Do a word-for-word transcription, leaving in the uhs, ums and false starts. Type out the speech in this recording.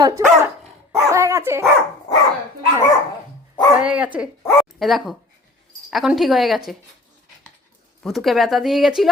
চুপ কর। হয়ে গেছে, হ্যাঁ, হয়ে গেছে। এ দেখো, এখন ঠিক হয়ে গেছে। ভুতুকে ব্যথা দিয়ে গেছিল।